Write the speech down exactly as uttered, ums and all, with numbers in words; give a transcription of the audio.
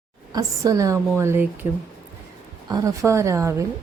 അസ്സലാമു അലൈക്കും. അറഫ രാവിൽ.